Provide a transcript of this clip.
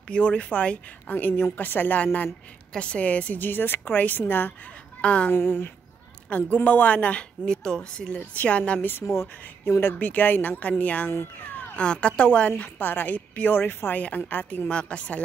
Purify ang inyong kasalanan. Kasi si Jesus Christ na ang gumawa na nito. Siya na mismo yung nagbigay ng kaniyang katawan para i-purify ang ating mga kasalanan.